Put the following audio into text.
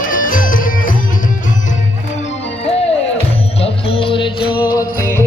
કપૂર જ્યોતે.